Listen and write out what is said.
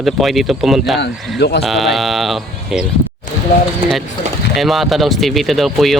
Po kayo dito pumunta. Yan, Lucas Tabay. Yan. At, mga Talong Steve, ito daw po yung